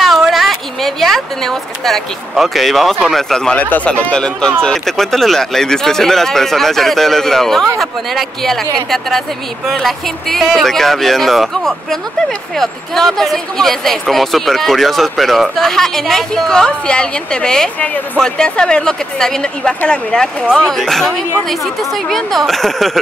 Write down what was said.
Hora y media tenemos que estar aquí. Ok, vamos por nuestras maletas al hotel entonces. Te cuéntale la indiscreción de las personas y ahorita yo les grabo. Vamos a poner aquí a la gente atrás de mí, pero la gente se queda viendo. Así como, pero no te ve feo, te queda viendo así. Es como, y desde como súper curiosos, pero... Ajá, en México, si alguien te ve, volteas a ver lo que te está viendo y baja la mirada como, oh, no me importa, y sí te estoy viendo.